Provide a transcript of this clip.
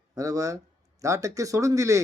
बरोबर? 10% सोडून दिले.